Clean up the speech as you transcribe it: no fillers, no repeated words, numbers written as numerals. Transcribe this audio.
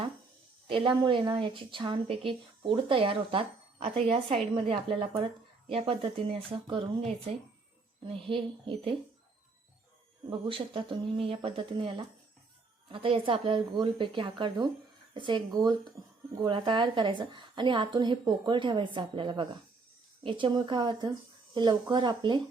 तेलामुळे ना याची छानपैकी पूड तयार होतात. आता या साईडमध्ये आपल्याला परत या पद्धतीने असं करून घ्यायचं आहे आणि हे इथे बघू शकता तुम्ही, मी या पद्धतीने याला आता याचा आपल्याला गोलपैकी आकार देऊन याचा एक गोल गोळा तयार करायचा आणि आतून हे पोकळ ठेवायचं आपल्याला. बघा, याच्यामुळे काय होतं, हे लवकर आपले.